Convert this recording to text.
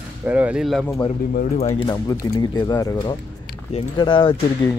வேறு வழி இல்லாமல் மறுபடியும் மறுபடியும் வாங்கி நம்மளும் தின்னுக்கிட்டே தான் இருக்கிறோம். எங்கடா வச்சுருக்கீங்க?